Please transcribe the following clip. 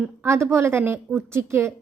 അതുപോലെ തന്നെ ഉച്ചയ്ക്ക്.